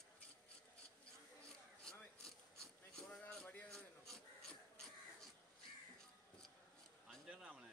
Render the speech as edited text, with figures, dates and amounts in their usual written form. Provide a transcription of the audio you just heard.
මේ කොරගාල බඩිය කරලා දෙන්නම්. අංජන රාමණ.